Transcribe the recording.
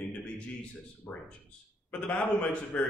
To be Jesus branches. But the Bible makes it very